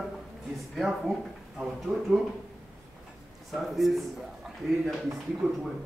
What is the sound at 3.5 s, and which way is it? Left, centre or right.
Speech, centre.